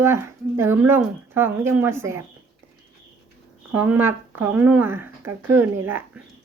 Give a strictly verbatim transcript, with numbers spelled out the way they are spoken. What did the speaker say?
เติมลงท้องยังบ่แสบ ของมักของนัวก็คือนี่ละ